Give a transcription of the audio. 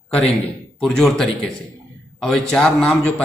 करेंगे पुरजोर तरीके से। और ये 4 नाम जो।